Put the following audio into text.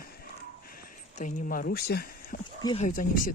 Это не Маруся. Бегают они все.